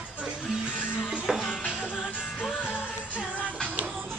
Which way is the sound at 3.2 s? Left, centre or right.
Left.